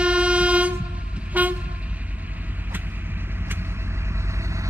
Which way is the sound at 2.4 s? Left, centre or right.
Centre.